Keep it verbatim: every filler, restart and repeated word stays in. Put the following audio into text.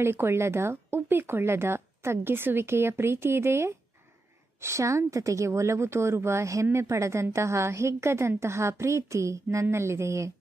ಹೊಗಳಿಕೊಳ್ಳದ, ಉಬ್ಬಿಕೊಳ್ಳದ ತಗ್ಗಿಸುವಿಕೆಯ ಪ್ರೀತಿ ಇದೆಯೇ? ಶಾಂತತೆಗೆ ಒಲವು ತೋರುವ ಹೆಮ್ಮೆ ಪಡದಂತಹ, ಹಿಗ್ಗದಂತಹ ಪ್ರೀತಿ ನನ್ನಲ್ಲಿದೆಯೇ?